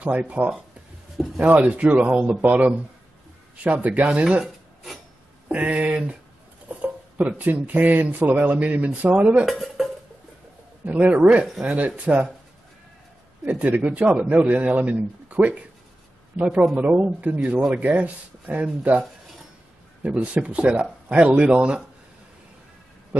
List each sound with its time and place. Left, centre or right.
0.0 s speech: centre
1.1 s speech: centre
1.4 s speech: centre
5.5 s speech: centre
9.5 s dishes: centre
10.9 s speech: centre
13.5 s speech: centre